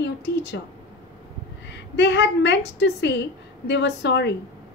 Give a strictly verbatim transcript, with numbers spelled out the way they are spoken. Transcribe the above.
New teacher. They had meant to say they were sorry.